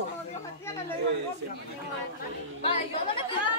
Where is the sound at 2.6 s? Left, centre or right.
Centre.